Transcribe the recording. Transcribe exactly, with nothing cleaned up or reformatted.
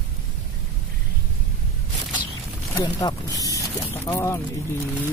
Diantak, diantak kawan ini.